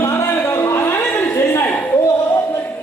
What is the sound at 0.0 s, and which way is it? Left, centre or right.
Music, left.